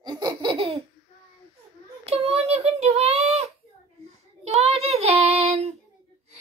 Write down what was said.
Come on, you can do it. You are then.